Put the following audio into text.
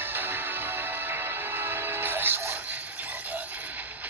Nice work. Well done.